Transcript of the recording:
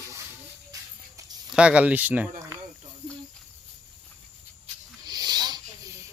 থাক আর লিস না।